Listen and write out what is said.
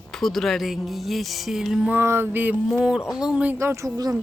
Pudra rengi, yeşil, mavi, mor. Allah'ım renkler çok güzel.